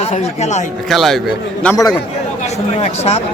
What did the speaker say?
খেলা হইবে। নাম্বারটা কোন? 017।